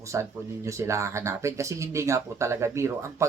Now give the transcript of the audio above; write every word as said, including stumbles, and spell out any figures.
Kung saan po ninyo sila hahanapin. Kasi hindi nga po talaga biro ang pag